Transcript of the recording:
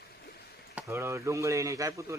હવે ડુંગળીની કાપ્યું હતું.